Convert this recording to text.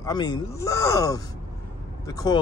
I mean, love the coil.